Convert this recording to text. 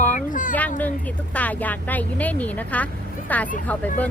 ของอย่างหนึ่งที่ตุ๊กตาอยากได้อยู่ในนี้นะคะ ตุ๊กตาสิเข้าไปเบิ่ง